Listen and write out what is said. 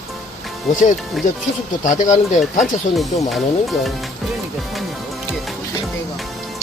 요새 이제 추석도 다 돼가는데 단체 손님 좀 안 오는겨. 그러니까 손님 없지. 추석 때가.